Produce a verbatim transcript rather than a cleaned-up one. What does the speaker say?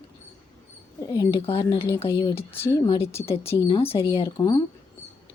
ரெண்டு கார்னர்லேயும் கையை வடித்து மடித்து தைச்சிங்கன்னா சரியாக இருக்கும்.